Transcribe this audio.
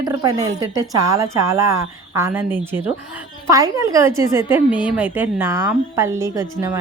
పైన వెళ్తుంటే చాలా చాలా ఆనందించారు. ఫైనల్గా వచ్చేసి అయితే మేమైతే నాంపల్లికి వచ్చినామండి.